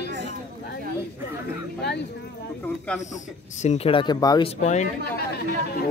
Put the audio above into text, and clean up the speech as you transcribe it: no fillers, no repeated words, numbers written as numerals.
सिंदखेड़ा के 22 पॉइंट।